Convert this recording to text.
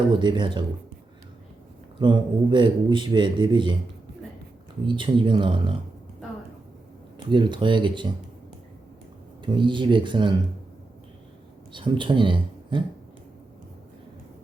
4배 하자고. 그럼 550에 4배지? 네. 그럼 2200 나왔나? 나와요. 두 개를 더해야겠지. 그럼 20x는 3000이네. 응?